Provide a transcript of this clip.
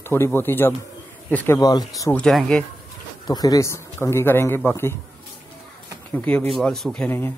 थोड़ी बहुत ही जब इसके बाल सूख जाएंगे तो फिर इस कंघी करेंगे बाकी, क्योंकि अभी बाल सूखे नहीं हैं।